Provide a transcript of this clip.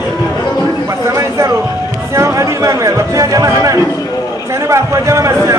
Wasaman 0, Sian Adu Emmanuel, wapia de ama Hanan. Tɛne Baako de ama Masia.